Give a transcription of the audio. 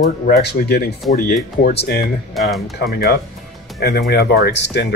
We're actually getting 48 ports in coming up. And then we have our extender.